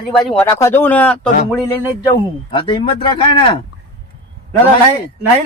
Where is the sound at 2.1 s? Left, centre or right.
Centre.